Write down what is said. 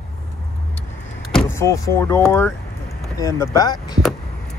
The full four-door in the back.